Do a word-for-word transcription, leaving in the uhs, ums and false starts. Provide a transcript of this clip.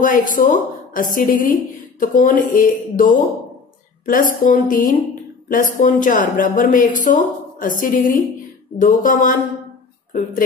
एक सौ अस्सी डिग्री। तो कोण ए दो प्लस कोण तीन प्लस कोण चार बराबर में एक सौ अस्सी डिग्री। दो का मान।